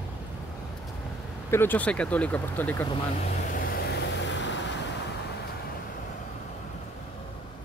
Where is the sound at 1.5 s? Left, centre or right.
Centre.